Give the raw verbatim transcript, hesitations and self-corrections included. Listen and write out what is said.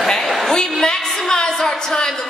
Okay? We maximize our time that